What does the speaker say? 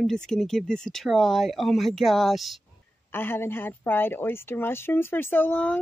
I'm just going to give this a try. Oh my gosh. I haven't had fried oyster mushrooms for so long.